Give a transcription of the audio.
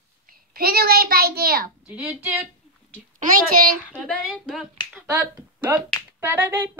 Put away by there. Do do do. My turn.